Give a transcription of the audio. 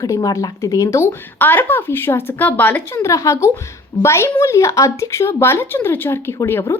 ಬಿಡುಗಡೆ ಮಾಡಲಾಗುತ್ತಿದೆ ಎಂದು ಅರಭಾವಿ ಶಾಸಕ ಬಾಲಚಂದ್ರ ಹಾಗೂ ಬೈಮೂಲ್ಯ ಅಧ್ಯಕ್ಷ ಬಾಲಚಂದ್ರ ಜಾರಕಿಹೊಳಿ ಅವರು.